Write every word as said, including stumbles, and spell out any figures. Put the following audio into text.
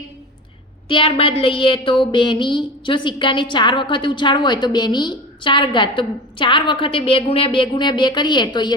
ત્યારબાદ લઈએ તો બેની, જો સિક્કાને ચાર વખતે ઉછાળવો હોય તો બેની ચાર ઘાત. તો ચાર વખતે બે ગુણ્યા બે ગુણ્યા બે કરીએ તો.